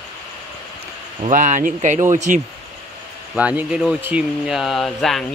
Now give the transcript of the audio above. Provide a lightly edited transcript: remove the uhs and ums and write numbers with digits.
Và những cái đôi chim ràng.